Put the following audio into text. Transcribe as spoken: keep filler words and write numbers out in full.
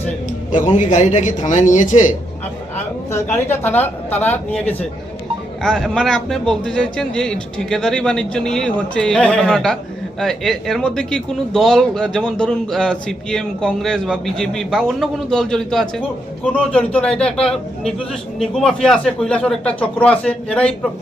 এখন কি গাড়িটা কি থানায় নিয়েছে? আ- আ- গাড়িটা থানা থানা নিয়ে গেছে। আহ, মানে আপনি বলতে চাইছেন যে ঠিকাদারি বাণিজ্য নিয়েই হচ্ছে এই হ্যাঁ, হ্যাঁ, ঘটনাটা। আহ, এ- এর মধ্যে কি কোনো দল, আহ, যেমন ধরুন সিপিএম, কংগ্রেস বা বিজেপি বা অন্য কোনো দল জড়িত আছে? কো- কোনো জড়িত না। এটা একটা নিগু নিগু মাফিয়া আছে, কৈলাসের একটা চক্র আছে, এরাই।